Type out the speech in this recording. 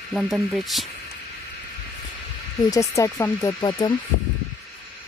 London Bridge. We'll just start from the bottom.